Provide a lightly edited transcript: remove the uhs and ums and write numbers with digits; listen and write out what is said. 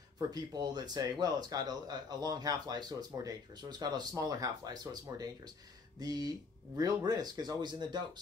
For people that say, well, it's got a long half-life, so it's more dangerous, or it's got a smaller half-life, so it's more dangerous. The real risk is always in the dose.